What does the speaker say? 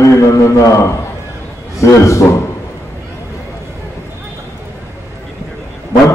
ನನ್ನನ್ನ ಸೇರಿಸ್ಕೊಂಡು.